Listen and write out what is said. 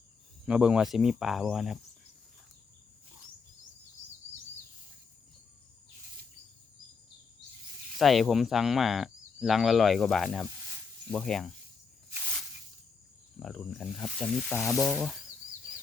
มาเบิ่งว่าสิมีปลาบ่นะครับ ใส่ผมสั่งมาลังละ100กว่าบาทนะครับ บ่แพง มาลุ้นกันครับจะมีปลาบ่